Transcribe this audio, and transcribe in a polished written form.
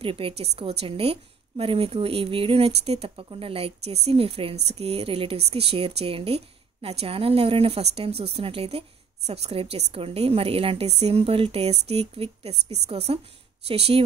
Prepare చేసుకోవచ్చండి. మరి మీకు ఈ వీడియో నచ్చితే తప్పకుండా లైక్ చేసి మీ ఫ్రెండ్స్కి, రిలేటివ్స్కి షేర్ చేయండి. నా ఛానల్ని ఎవరైనా ఫస్ట్ టైం చూస్తున్నట్లయితే సబ్స్క్రైబ్ చేసుకోండి. మరి ఇలాంటి simple, tasty, quick recipes కోసం శశి.